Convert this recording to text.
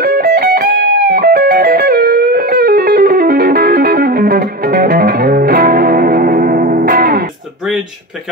The bridge, pick